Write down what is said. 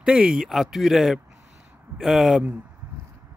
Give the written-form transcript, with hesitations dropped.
Tej atyre.